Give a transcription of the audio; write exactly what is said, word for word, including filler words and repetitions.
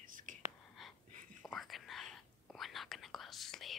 We're gonna, we're not gonna go to sleep.